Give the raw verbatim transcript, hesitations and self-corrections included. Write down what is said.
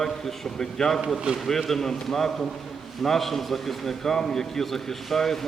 Щоб дякувати видимим знаком нашим захисникам, які захищають.